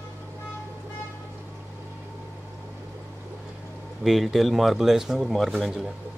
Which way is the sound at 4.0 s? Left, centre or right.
Centre.